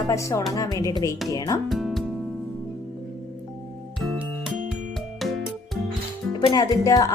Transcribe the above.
പശ ഉണങ്ങാൻ വേണ്ടിയിട്ട് വെയിറ്റ് ചെയ്യണം. ഇപ്പം ഞാൻ അതിന്റെ